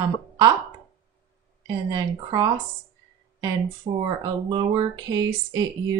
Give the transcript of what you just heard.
Up and then cross, and for a lowercase it